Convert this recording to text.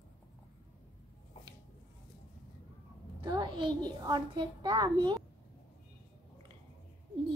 তো এই অর্ধেকটা আমি।